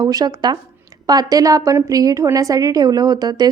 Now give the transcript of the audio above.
पाहू शकता, पातेलं आपण प्रीहीट होण्यासाठी ठेवलं होतं ते.